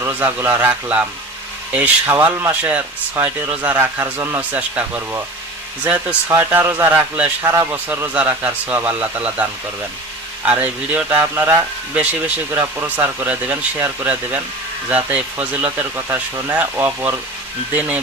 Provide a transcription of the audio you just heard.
রোজাগুলো রাখলাম। এই শাওয়াল মাসের 6টি রোজা রাখার জন্য চেষ্টা করব। যেহেতু 6টা রোজা রাখলে সারা বছর রোজা রাখার সওয়াব আল্লাহ তাআলা দান করবেন। আর এই ভিডিওটা আপনারা বেশি বেশি করে প্রচার করে দেবেন, শেয়ার করে দেবেন, যাতে এই ফজিলতের কথা শুনে অপর দিনে।